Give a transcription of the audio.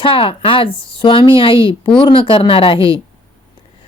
आज स्वामी आई पूर्ण करणार आहे.